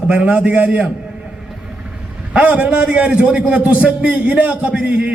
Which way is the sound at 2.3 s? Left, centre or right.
Right.